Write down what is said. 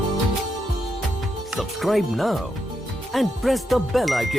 Subscribe now and press the bell icon.